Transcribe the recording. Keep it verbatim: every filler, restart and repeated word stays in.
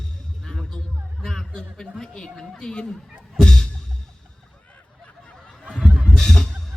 หน้าตึงหน้าตึงเป็นพระเอกหนังจีน